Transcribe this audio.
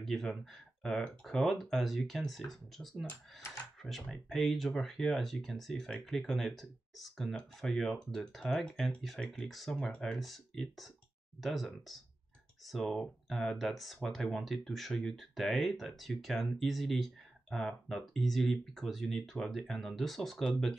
given code, as you can see. So I'm just gonna refresh my page over here. As you can see, if I click on it, it's gonna fire the tag, and if I click somewhere else, it doesn't. So that's what I wanted to show you today, that you can easily, not easily because you need to have the end on the source code, but